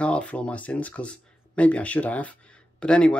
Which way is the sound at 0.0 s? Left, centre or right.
Centre.